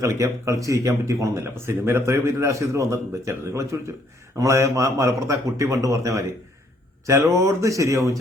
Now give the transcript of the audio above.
കളിച്ച് ജയിക്കാൻ പറ്റിക്കോണമെന്നില്ല. അപ്പൊ സിനിമയിൽ എത്രയോ പേര് രാഷ്ട്രീയത്തിൽ വന്നിട്ടുണ്ട്. ചിലർ കളിച്ചു പിടിച്ചു. നമ്മളെ മലപ്പുറത്തെ കുട്ടി പണ്ട് പറഞ്ഞ മാതിരി ചിലയിടത്ത് ശരിയാവും.